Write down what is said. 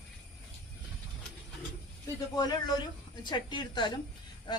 ഇതുപോലുള്ളൊരു ചട്ടി എടുത്താലും.